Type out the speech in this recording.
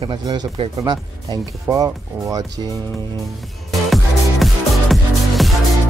करना, चैनल को सब्सक्राइब करना। Thank you for watching.